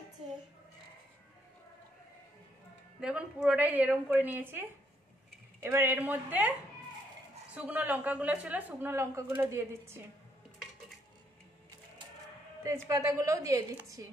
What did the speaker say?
দেখুন পুরোটাই এরকম করে নিয়েছি। এবার এর মধ্যে শুকনো লঙ্কাগুলো ছিল, শুকনো লঙ্কাগুলো দিয়ে দিচ্ছি, তেজপাতাগুলোও দিয়ে দিচ্ছি।